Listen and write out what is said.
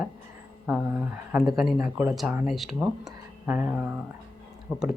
అందుకని నాకు కూడా చాలా ఇష్టము. ఇప్పుడు.